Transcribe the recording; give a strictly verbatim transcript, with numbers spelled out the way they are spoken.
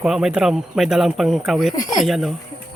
May drum, may dalang pangkawit. Ayan oh.